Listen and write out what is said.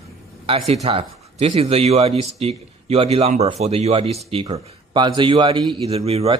IC type. This is the UID number for the UID sticker, but the UID is rewritten.